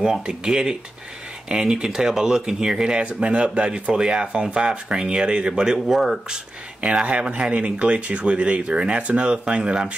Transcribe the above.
Want to get it. And you can tell by looking here, it hasn't been updated for the iPhone 5 screen yet either, but it works, and I haven't had any glitches with it either. And that's another thing that I'm